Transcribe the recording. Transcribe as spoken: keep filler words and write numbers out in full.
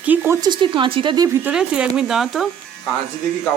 কি করছিস তুই কাঁচিটা দিয়ে ভিতরে? তুই এক মিনিট দাঁড়া তো। কাঁচি দেখি।